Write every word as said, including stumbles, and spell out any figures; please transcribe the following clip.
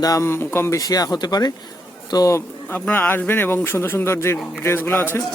দাম কম বেশি হতে পারে। তো আপনারা আসবেন এবং সুন্দর সুন্দর যে ড্রেসগুলো আছে।